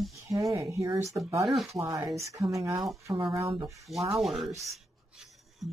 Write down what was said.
Okay, here's the butterflies coming out from around the flowers.